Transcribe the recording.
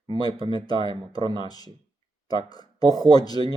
Ми пам'ятаємо про наші так походження.